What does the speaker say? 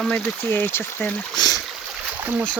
І до цієї частини. Тому що